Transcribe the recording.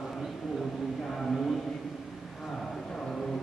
อภิปูชยามิ ข้าพเจ้าบู